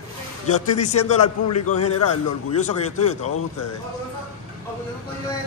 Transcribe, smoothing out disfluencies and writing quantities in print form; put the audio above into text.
Yo estoy diciéndole al público en general lo orgulloso que yo estoy de todos ustedes.